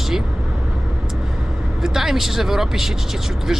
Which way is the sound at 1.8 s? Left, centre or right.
Centre.